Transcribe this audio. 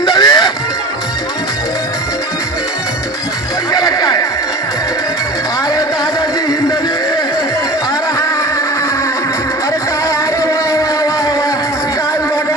हिंदवी गेला काय? अरे दादाजी हिंदवी, अरे हा, अरे काय, अरे वा वा वा वा, काय बघा.